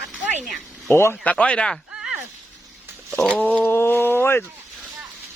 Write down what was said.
อ้อยเนี่ย โอ้ตัดอ้อยนะ โอ้ย